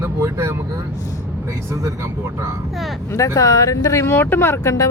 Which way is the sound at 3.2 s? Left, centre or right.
Left.